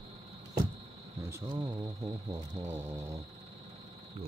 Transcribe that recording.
그래서 호호호.